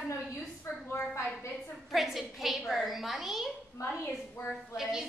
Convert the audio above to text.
No use for glorified bits of printed paper. Money? Money is worthless. If you